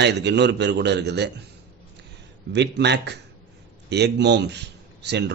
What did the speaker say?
இதுக்கு இன்னொரு பேர் கூட இருக்குது, விட்மேக் எக்மோம்ஸ் சிண்ட்ரோம்.